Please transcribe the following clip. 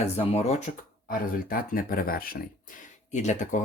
Заморочок, а результат неперевершений. І для такого